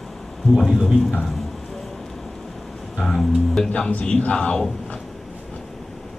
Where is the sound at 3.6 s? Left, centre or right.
Left.